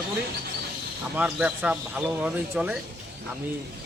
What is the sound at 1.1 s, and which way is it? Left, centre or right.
Speech, centre.